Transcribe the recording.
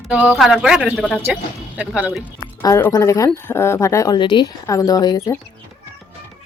তো খাওয়া দাওয়ার পরে আপনাদের সাথে কথা হচ্ছে, এখন খাওয়া দাওয়া করি। আর ওখানে দেখেন ভাটায় অলরেডি আগুন দেওয়া হয়ে গেছে।